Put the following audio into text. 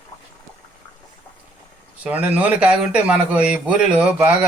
చూడండి, నూనె కాగుంటే మనకు ఈ బూరెలు బాగా.